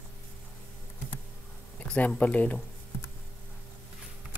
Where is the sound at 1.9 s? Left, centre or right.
Left.